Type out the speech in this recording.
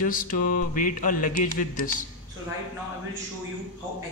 Just weight a luggage with this. So right now I will show you how.